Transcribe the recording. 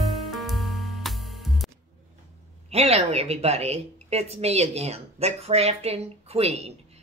Hello everybody, it's me again, the Crafting Queen.